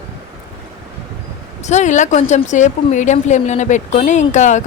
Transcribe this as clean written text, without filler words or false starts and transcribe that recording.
So ఇలా కొంచెం సేపు మీడియం ఫ్లేమ్లోనే పెట్టుకొని ఇంకా.